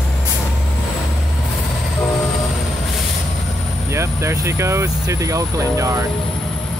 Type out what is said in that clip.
Yep, there she goes to the Oakland yard.